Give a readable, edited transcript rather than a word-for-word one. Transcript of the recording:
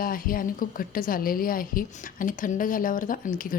आहे आणि खूप घट्ट झालेली आहे आणि थंड झाल्यावर तर आणखी घट्ट.